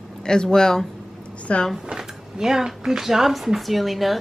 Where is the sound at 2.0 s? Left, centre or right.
Centre.